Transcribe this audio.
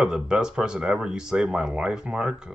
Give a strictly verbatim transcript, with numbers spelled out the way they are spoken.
The best person ever. You saved my life, Mark.